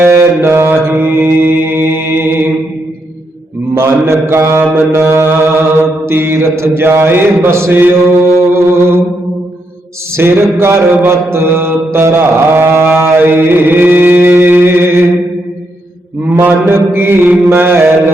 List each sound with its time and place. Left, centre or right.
0.0 s mantra: right
3.8 s mantra: right
10.2 s mantra: right
16.3 s mantra: right